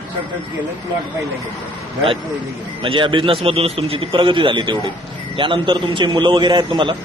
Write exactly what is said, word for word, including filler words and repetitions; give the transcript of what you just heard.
स्वतःच केलं, प्लॉट पहिला घेतलं, घर पहिले घेतलं. म्हणजे या बिझनेसमधूनच तुमची ती प्रगती झाली तेवढी. त्यानंतर तुमची मुलं वगैरे आहेत तुम्हाला?